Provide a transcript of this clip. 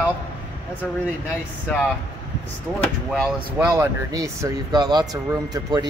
That's a really nice storage well as well underneath, so you've got lots of room to put